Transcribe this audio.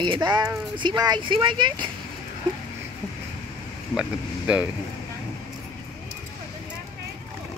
គេទៅស៊ីបាយស៊ីបាយគេបាត់ទៅ។